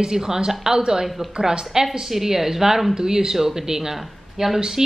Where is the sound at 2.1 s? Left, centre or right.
Centre.